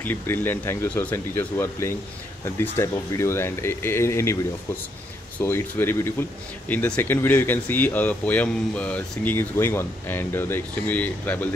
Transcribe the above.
Brilliant. Thank you sirs and teachers who are playing this type of videos and any video, of course. So it's very beautiful. In the second video you can see a poem singing is going on, and the extremely tribal.